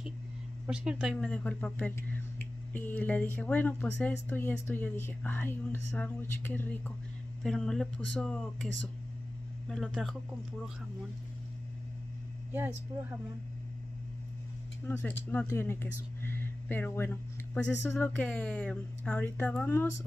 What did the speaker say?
Por cierto, ahí me dejó el papel. Y le dije, bueno, pues esto y esto. Y yo dije, ay, un sándwich, qué rico. Pero no le puso queso. Me lo trajo con puro jamón. Ya, es puro jamón. No sé, no tiene queso. Pero bueno, pues eso es lo que ahorita vamos.